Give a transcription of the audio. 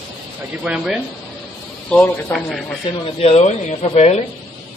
Aquí pueden ver todo lo que estamos haciendo en el día de hoy en FPL.